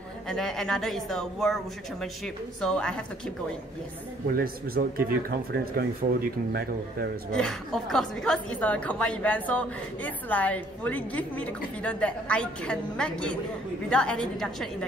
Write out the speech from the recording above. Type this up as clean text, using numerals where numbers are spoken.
And then another is the World Wushu Championship. So I have to keep going. Yes. Will this result give you confidence going forward? You can medal there as well. Yeah, of course, because it's a combined event, so it's like fully give me the confidence that I can make it without any deduction in the